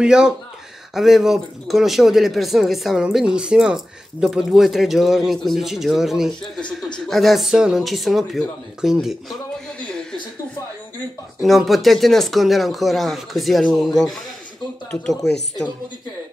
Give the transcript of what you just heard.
Luglio conoscevo delle persone che stavano benissimo, dopo 2 o 3 giorni, 15 giorni, adesso non ci sono più, quindi non potete nascondere ancora così a lungo tutto questo.